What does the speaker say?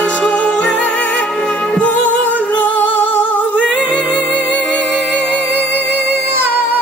Jouer pour l'envie.